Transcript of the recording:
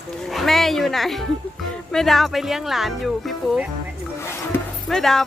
แม่อยู่ไหน แม่ดาวไปเลี้ยงหลานอยู่พี่ปุ๊ก แม่ดาว